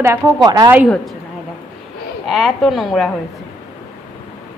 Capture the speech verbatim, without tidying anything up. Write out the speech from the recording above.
দেখো করাই হচ্ছে না, এটা এত নোংরা হয়েছে।